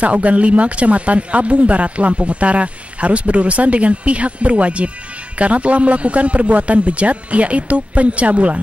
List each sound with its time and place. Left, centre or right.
0.0 s speech: right